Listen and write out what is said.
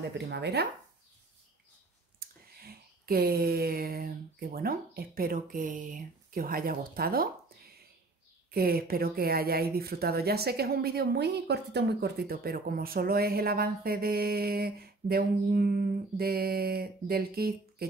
De primavera, que bueno, espero que os haya gustado, que espero que hayáis disfrutado. Ya sé que es un vídeo muy cortito, muy cortito, pero como solo es el avance del kit que